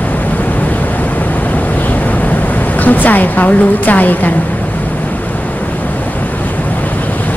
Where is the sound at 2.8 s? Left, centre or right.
Left.